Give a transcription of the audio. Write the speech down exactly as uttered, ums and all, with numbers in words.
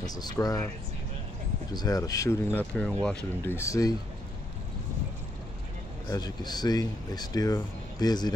And subscribe. We just had a shooting up here in Washington, D C. As you can see, they still busy.